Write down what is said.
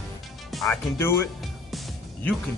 I can do it. You can